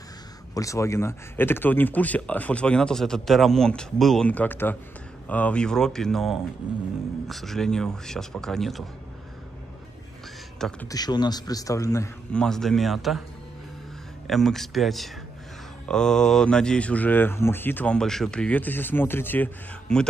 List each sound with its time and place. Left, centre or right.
0.6 s speech: centre
10.6 s a man's voice: centre
14.2 s speech: centre